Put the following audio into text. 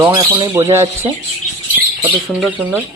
রং এখনই বোঝা যাচ্ছে কত সুন্দর সুন্দর।